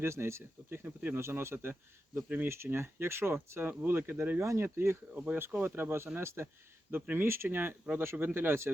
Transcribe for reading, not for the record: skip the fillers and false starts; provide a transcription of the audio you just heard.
Різниці. Тобто їх не потрібно заносити до приміщення. Якщо це вулики дерев'яні, то їх обов'язково треба занести до приміщення, правда, щоб вентиляція.